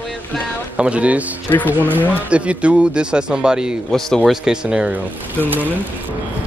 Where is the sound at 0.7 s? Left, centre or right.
Right.